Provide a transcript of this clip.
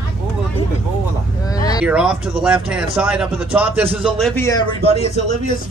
Here off to the left-hand side, up at the top. This is Olivia, everybody. It's Olivia's.